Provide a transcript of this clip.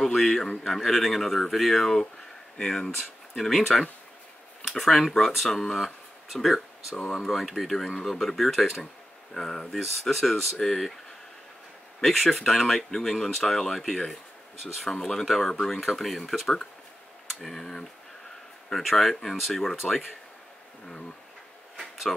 I'm editing another video, and in the meantime, a friend brought some beer, so I'm going to be doing a little bit of beer tasting. This is a Makeshift Dynamite New England style IPA. This is from 11th Hour Brewing Company in Pittsburgh, and I'm going to try it and see what it's like. So.